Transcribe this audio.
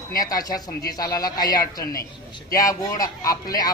अशा समजी चालायला काही अडचण नाही. त्या गोड आपले.